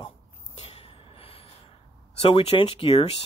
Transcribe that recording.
So we changed gears.